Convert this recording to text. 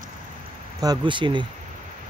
Bagus ini.